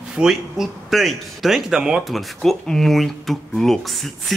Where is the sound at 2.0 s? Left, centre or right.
Centre.